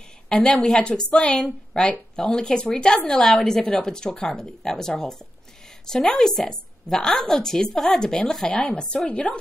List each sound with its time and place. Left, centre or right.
0.7 s a woman's voice: centre